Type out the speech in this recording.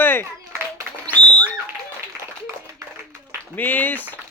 Miss.